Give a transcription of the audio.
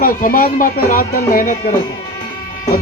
સમાજ માટે રાત દન મહેનત કરે છે.